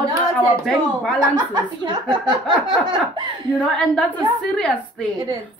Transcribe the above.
Our bank balances. You know, and that's a serious thing. It is.